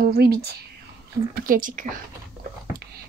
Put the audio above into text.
Выбить в пакетиках.